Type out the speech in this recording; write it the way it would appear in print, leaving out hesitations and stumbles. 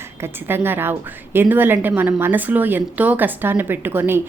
ఖచ్చితంగా రావు. ఎందువల్లంటే మనం మనసులో ఎంతో కష్టాన్ని పెట్టుకొని.